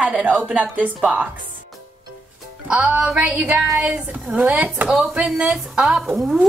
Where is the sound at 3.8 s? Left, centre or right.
Centre.